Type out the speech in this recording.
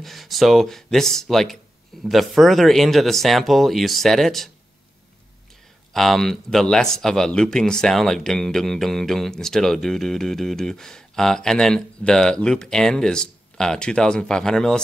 So this, like, the further into the sample you set it, the less of a looping sound, like dung, dung, dung, dung, instead of do, do, do, do, do. And then the loop end is 2,500 milliseconds.